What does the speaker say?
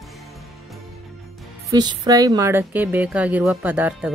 Fish fry ಮಾಡೋಕ್ಕೆ ಬೇಕಾಗಿರುವ ಪದಾರ್ಥಗಳು.